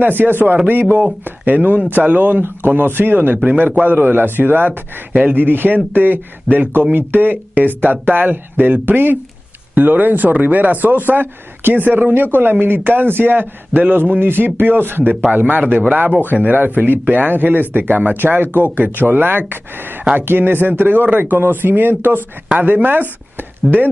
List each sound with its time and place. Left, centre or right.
0.0 s a man's voice: right
15.6 s a man's voice: right